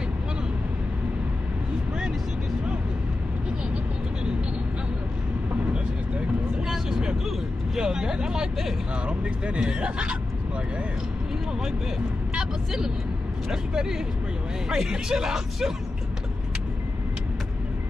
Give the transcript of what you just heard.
Hold on. You spraying the shit gets stronger. Look at it. That shit's that good. That shit smell good. Yeah, I like that. Nah, don't mix that in. It's like ass. I like that. Apple cinnamon. That's what that is. Spray your ass. Hey, chill out, chill out.